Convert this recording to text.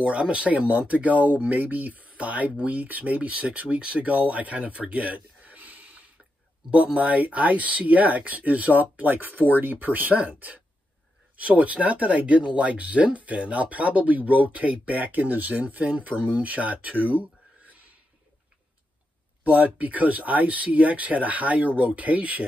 I'm going to say a month ago, maybe 5 weeks, maybe 6 weeks ago. I kind of forget. But my ICX is up like 40%. So it's not that I didn't like XinFin. I'll probably rotate back into XinFin for Moonshot 2. But because ICX had a higher rotation,